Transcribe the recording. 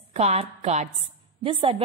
Car carts. This